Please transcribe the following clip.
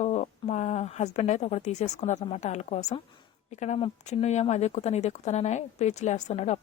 మా హస్బెండ్ అయితే ఒకటి తీసేసుకున్నారనమాట వాళ్ళ కోసం. ఇక్కడ మా చిన్న ఏమో అది ఎక్కుతాను ఇది ఎక్కుతానని పేచీలు వేస్తున్నాడు.